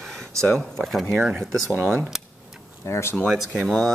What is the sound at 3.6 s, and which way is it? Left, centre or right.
Speech, centre.